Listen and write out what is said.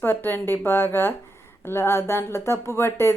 Expert అండి బాగా. దాంట్లో తప్పు పట్టేది.